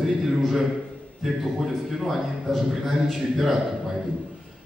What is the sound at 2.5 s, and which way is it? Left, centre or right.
A man's voice, centre.